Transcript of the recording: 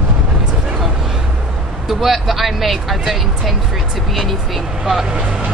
The work that I make, I don't intend for it to be anything but